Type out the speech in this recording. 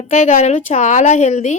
మునక్కాయ గారెలు చాలా హెల్దీ.